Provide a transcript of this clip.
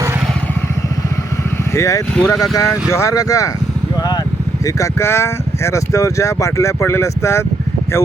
हे आहेत गोरा काका. जोहार काका. जोहार. हे काका ह्या रस्त्यावरच्या बाटल्या पडलेल्या असतात. ह्या.